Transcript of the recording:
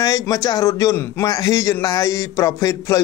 ែកម្ចាស់រថយន្តម៉ាក Hyundai ប្រភេទផ្លូវ។